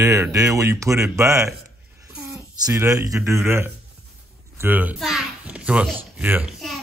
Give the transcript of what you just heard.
There. Then when you put it back, see that? You can do that. Good. 5, Come on. 6, Yeah. 7.